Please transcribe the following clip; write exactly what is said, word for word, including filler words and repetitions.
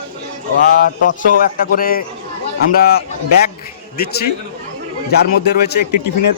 আর তৎসহ একটা করে আমরা ব্যাগ দিচ্ছি, যার মধ্যে রয়েছে একটি টিফিনের।